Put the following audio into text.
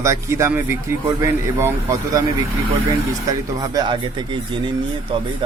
দাদা কী দামে বিক্রি করবেন এবং কত দামে বিক্রি করবেন বিস্তারিতভাবে আগে থেকেই জেনে নিয়ে তবেই।